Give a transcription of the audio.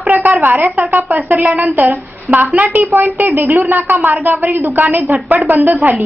प्रकार वाऱ्यासारखा पसरल्यानंतर Bafna T point ते देगलूर नाका मार्गावरील दुकाने झटपट बंद झाली.